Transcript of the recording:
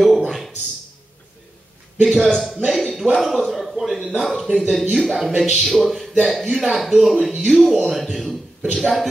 Your rights. Because maybe dwelling with her according to knowledge means that you got to make sure that you're not doing what you want to do, but you got to do